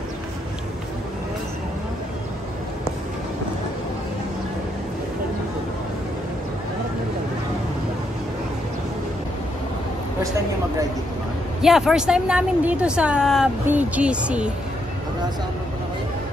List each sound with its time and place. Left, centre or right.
11.6 s a woman's voice: centre